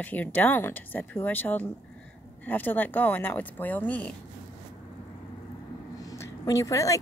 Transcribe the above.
If you don't, said Pooh, I shall have to let go, and that would spoil me. When you put it like